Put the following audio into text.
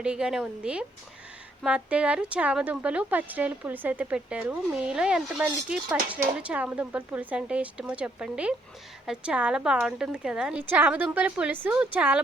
రెడీగానే ఉంది. మా అత్తయ్య గారు చామదుంపలు పచ్చిరొయ్యలు పులుసు అయితే పెట్టారు. మీలో ఎంతమందికి పచ్చిరొయ్యలు చామదుంపలు పులుసు అంటే ఇష్టమో చెప్పండి. అది చాలా బాగుంటుంది కదా. ఈ చామదుంపల పులుసు చాలా.